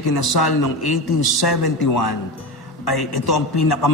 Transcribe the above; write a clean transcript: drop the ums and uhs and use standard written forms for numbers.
Kinasal noong 1871 ay ito ang pinaka